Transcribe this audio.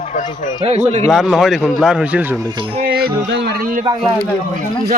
Blur নহয় দেখোন, blur হৈছিল চোন দেখোন।